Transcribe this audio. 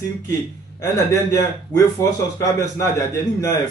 13K, ɛna deɛ wei four subscribers na adeadeɛ ne nyinaa yɛ.